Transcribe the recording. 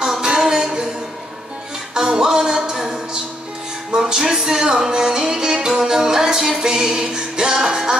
I'm feeling good. I wanna touch. 멈출 수 없는 이 기분은 마치 freedom.